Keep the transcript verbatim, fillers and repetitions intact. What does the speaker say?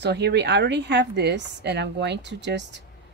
So here we already have this, and I'm going to just